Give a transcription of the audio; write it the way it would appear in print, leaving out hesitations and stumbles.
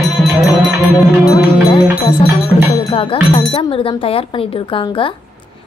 கோவிலில் பிரசாதம் கொடுக்கறதுக்காக பஞ்சாமிர்தம் தயார் பண்ணிட்டு இருக்காங்க.